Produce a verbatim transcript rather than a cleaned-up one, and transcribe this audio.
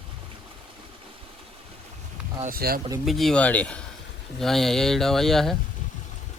આ છે આપણી બીજી વાડી, જો અહીંયા એરડા વાયા છે.